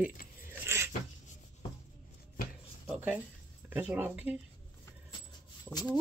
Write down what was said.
Okay, that's what I'm getting. Ooh.